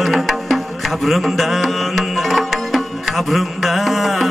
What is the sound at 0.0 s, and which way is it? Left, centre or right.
Music, centre.